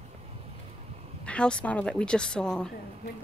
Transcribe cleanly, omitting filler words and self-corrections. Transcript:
House model that we just saw.